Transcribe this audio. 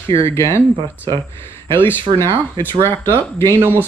Here again, but at least for now, it's wrapped up. Gained almost